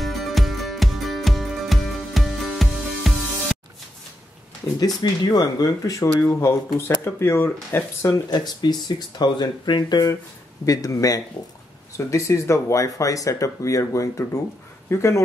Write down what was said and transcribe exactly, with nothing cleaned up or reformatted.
In this video I am going to show you how to set up your Epson X P six thousand printer with MacBook. So this is the Wi-Fi setup we are going to do. You can